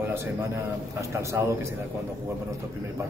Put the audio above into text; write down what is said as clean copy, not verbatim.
La semana hasta el sábado, que será cuando juguemos nuestro primer partido.